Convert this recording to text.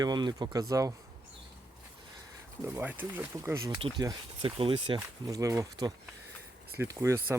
Я вам не показав. Давайте вже покажу. Тут я, це колись я, можливо, хто слідкує сам.